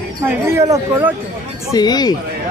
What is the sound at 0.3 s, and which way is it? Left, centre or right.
Speech, centre.